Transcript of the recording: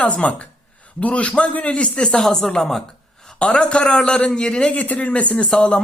Yazmak, duruşma günü listesi hazırlamak, ara kararların yerine getirilmesini sağlamak.